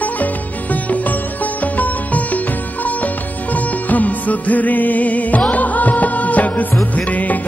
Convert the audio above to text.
हम सुधरे जग सुधरेगा।